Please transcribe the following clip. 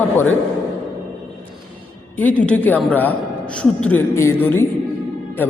পরে এই দুইটাকে আমরা সূত্রের এ ধরি।